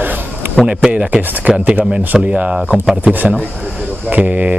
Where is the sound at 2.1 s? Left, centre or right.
Right.